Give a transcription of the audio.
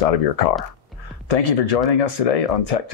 Out of your car. Thank you for joining us today on Tech.